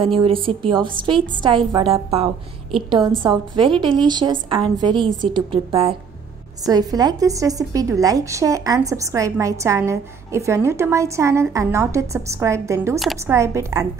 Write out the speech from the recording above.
A new recipe of street style Vadapao. It turns out very delicious and very easy to prepare. So if you like this recipe, do like, share and subscribe my channel. If you're new to my channel and not yet subscribed, then do subscribe it and